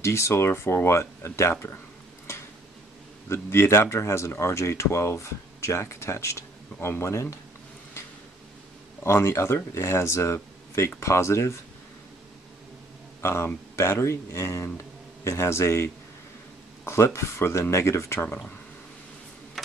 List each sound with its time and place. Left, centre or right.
0.0 s speech: left
3.3 s speech: left
9.0 s speech: left
13.2 s speech: left